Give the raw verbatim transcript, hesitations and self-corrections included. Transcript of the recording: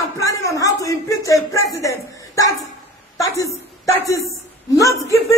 And planning on how to impeach a president that that is that is not giving.